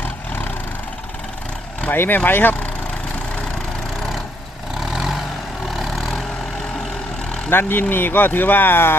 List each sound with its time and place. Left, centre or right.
1.9 s speech: left
4.9 s vehicle: centre
7.6 s speech: left